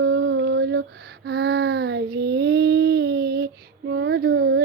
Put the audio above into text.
হলো আজি মধুর।